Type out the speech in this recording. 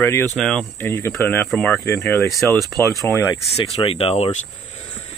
Radios now, and you can put an aftermarket in here. They sell these plugs for only like $6 or $8.